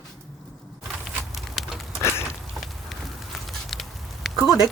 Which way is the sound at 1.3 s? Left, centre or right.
Centre.